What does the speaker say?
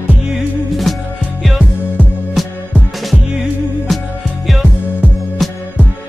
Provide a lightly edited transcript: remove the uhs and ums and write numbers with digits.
You.